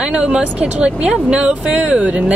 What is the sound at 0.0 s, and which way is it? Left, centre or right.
Speech, right.